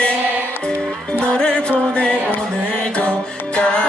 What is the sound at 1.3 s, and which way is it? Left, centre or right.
Music, left.